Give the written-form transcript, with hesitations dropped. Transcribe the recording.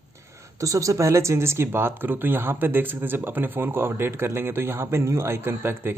तो सबसे पहले चेंजेस की बात करूँ तो यहाँ पे देख सकते हैं जब अपने फ़ोन को अपडेट कर लेंगे तो यहाँ पे new icon pack देखने।